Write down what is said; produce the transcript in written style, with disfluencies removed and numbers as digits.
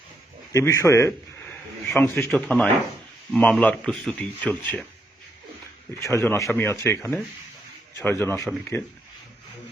এ বিষয়ে সংশ্লিষ্ট থানায় মামলার প্রস্তুতি চলছে। 6 জন আসামি আছে এখানে, 6 জন আসামিকে।